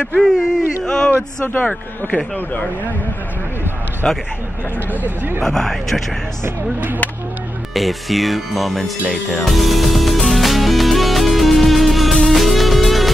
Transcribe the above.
Yippee! Oh, it's so dark. Okay. So dark. Yeah, that's right. Okay. Bye-bye, treacherous. A few moments later.